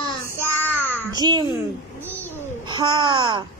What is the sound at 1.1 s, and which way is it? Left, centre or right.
Speech, centre.